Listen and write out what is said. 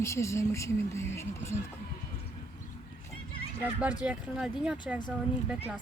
Myślę, że musimy biegać na początku. Grasz bardziej jak Ronaldinho czy jak zawodnik B-klasy?